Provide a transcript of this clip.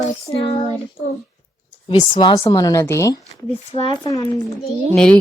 వచనం వరకు. విశ్వాసమనునది విశ్వాసమనునది.